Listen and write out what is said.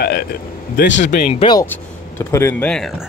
This is being built to put in there.